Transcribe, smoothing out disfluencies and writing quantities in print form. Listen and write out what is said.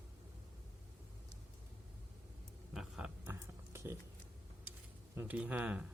นะครับโอเค องค์ที่ห้า